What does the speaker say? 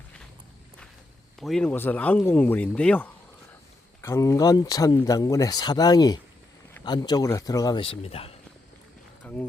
보이는 곳은 안국문인데요. 강감찬 장군의 사당이 안쪽으로 들어가면 있습니다.